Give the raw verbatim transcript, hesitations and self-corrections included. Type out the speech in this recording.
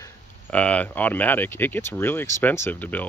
uh, automatic, it gets really expensive to build.